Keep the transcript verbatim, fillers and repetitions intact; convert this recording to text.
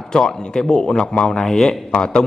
Chọn những cái bộ lọc màu này ấy ở tông.